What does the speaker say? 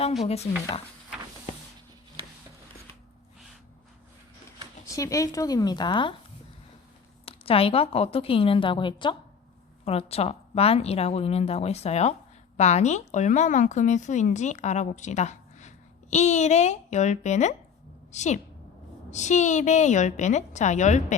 보겠습니다. 11쪽입니다. 자, 이거 아까 어떻게 읽는다고 했죠? 그렇죠. 만이라고 읽는다고 했어요. 만이 얼마만큼의 수인지 알아봅시다. 1의 10배는 10, 10의 10배는 자, 10배.